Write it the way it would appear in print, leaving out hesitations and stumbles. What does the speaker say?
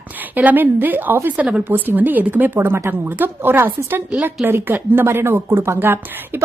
எல்லாமே வந்து officer level posting வந்து எதுக்குமே போட மாட்டாங்க. உங்களுக்கு ஒரு அசிஸ்டன்ட் இல்ல கிளரிக்கல் இந்த மாதிரியான ஒர்க் கொடுப்பாங்க. இப்போ.